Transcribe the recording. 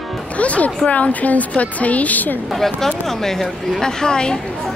它写 ground transportation。 Welcome, how may I help you? Hi.